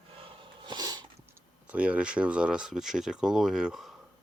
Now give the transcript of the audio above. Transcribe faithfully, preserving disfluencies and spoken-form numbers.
То я вирішив зараз відшити екологію.